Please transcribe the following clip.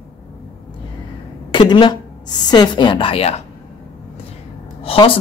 Kadibna save ayaan dhahayaa. Hoos.